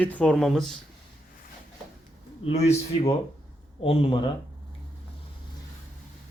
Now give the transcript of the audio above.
Formamız Luis Figo 10 numara.